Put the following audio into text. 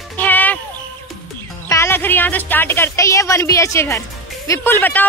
है पहला घर यहाँ से स्टार्ट करते हैं, ये 1 BHK घर। विपुल बताओ।